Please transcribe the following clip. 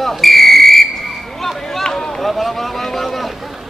Pará, pará, pará, pará, pará.